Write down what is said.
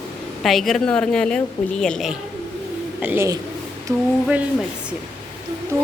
Tiger എന്ന് പറഞ്ഞാൽ പുലിയല്ലേ? അല്ലേ? തൂവൽ മത്സ്യം.